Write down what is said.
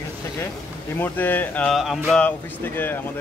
থেকে এই মুহূর্তে আমরা অফিস থেকে আমাদের।